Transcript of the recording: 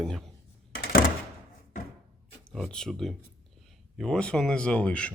От сюди. І ось вони залишили.